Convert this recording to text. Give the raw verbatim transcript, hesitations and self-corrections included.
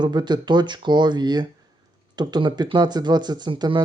Робити точкові. Тобто на п'ятнадцять-двадцять сантиметрів.